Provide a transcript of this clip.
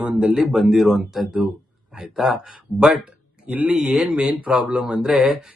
ಜೀವನದಲ್ಲಿ ಬಂದಿರುವಂತದ್ದು, ಆಯ್ತಾ? ಬಟ್ ಇಲ್ಲಿ ಏನ್ ಮೇನ್ ಪ್ರಾಬ್ಲಮ್ ಅಂದ್ರೆ,